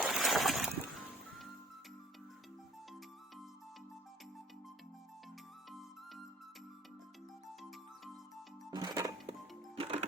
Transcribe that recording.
(no speech)